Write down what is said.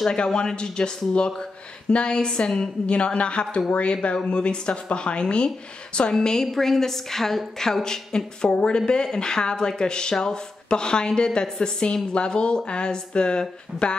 Like I wanted to just look nice and, you know, not have to worry about moving stuff behind me. So I may bring this couch in forward a bit and have like a shelf behind it that's the same level as the back.